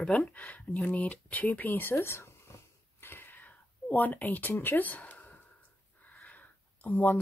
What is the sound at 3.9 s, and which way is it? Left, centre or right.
Speech, left.